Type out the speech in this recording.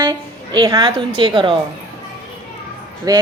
એ હાથ ઊંચે કરો.